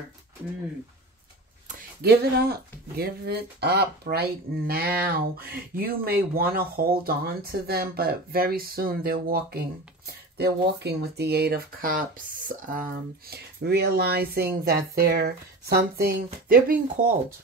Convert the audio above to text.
Give it up. Give it up right now. You may want to hold on to them, but very soon they're walking. They're walking with the Eight of Cups, realizing that they're being called.